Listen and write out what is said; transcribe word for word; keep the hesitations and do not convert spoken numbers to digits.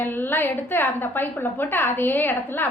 எல்லாம் எடுத்து அந்த பைக்குள்ளே போட்டு அதே இடத்துல.